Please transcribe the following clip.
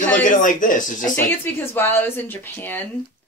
Look at it like this. It's just I think it's because while I was in Japan,